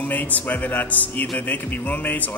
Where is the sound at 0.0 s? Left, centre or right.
Left.